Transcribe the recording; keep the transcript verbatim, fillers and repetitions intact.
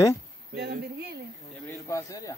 ¿Qué? De don Virgilio. ¿De Virgilio para seria?